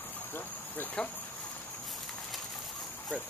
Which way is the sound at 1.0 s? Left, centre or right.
Centre.